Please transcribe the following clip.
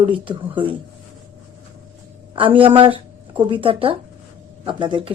জড়িত হই। আমি আমার কবিতাটা আপনাদেরকে।